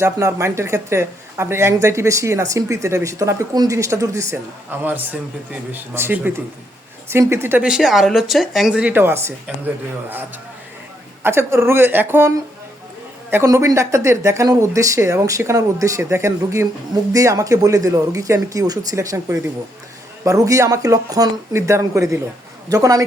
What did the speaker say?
আপনার মাইন্ডের ক্ষেত্রে আপনি অ্যাংজাইটি বেশি না সিম্পিতিটা বেশি, তখন আপনি কোন জিনিসটা জোর দিচ্ছেন? আমার সিম্পিতি বেশি মানুষের সিম্পিতি, প্রতি। সিম্পিতিটা বেশি, আর হলো হচ্ছে অ্যাংজাইটিটাও আছে। অ্যাংজাইটিও আছে। আচ্ছা আচ্ছা, রোগী এখন এখন নবীন ডাক্তারদের দেখানোর উদ্দেশ্যে এবং শেখানোর উদ্দেশ্যে দেখেন, রুগী মুখ দিয়ে আমাকে বলে দিল রুগীকে আমি কি ওষুধ সিলেকশন করে দিব, বা রুগী আমাকে লক্ষণ নির্ধারণ করে দিল। যখন আমি